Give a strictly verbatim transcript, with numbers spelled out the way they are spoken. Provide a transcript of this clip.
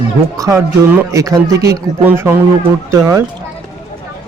ভোগ খাওয়ার জন্য এখান থেকেই কুপন সংগ্রহ করতে হয়।